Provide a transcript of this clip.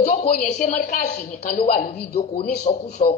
Ìjókòó yẹn, ṣé mọ́ríkàsì nìkan ló wà lórí ìjókòó onísọkúsọ?